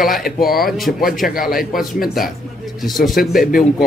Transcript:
Lá, você pode chegar lá e pode experimentar. Se você beber um copo.